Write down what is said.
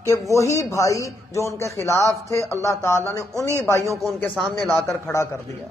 कि वही भाई जो उनके खिलाफ थे, अल्लाह ताला ने उन्हीं भाइयों को उनके सामने लाकर खड़ा कर दिया।